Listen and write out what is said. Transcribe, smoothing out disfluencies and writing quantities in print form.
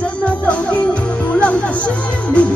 怎么都紧，有人的心。